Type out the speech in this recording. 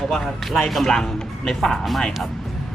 ราะว่าไล่กำลังในฝาใหม่ครับ